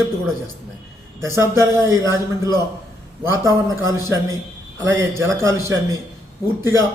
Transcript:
కూడా చేస్తుంది. దశాబ్దాలుగా ఈ రాజమండ్రిలో వాతావరణ కాలుష్యాన్ని అలాగే జల కాలుష్యాన్ని పూర్తిగా.